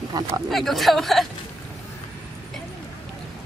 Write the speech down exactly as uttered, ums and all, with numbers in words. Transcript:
ខានថត ហើយកុំធ្វើ។